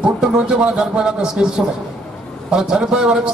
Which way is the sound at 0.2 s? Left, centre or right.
Centre.